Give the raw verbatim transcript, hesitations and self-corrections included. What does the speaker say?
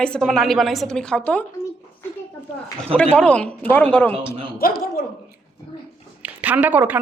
বানাইছে তোমার নানি বানাইছে, তুমি খাও তো। ওটা গরম গরম গরম। গরম গরম গরম। ঠান্ডা করো, ঠান্ডা।